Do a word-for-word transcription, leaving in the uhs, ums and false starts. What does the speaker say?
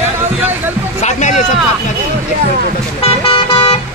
साथ में आइए, सब साथ में आइए।